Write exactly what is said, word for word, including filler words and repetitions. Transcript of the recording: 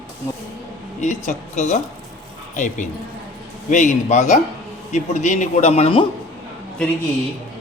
ఇది చక్కగా అయిపోయింది, వేగింది బాగా. ఇప్పుడు దీన్ని కూడా మనము తిరిగి.